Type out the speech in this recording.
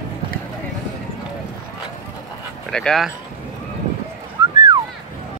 Por acá.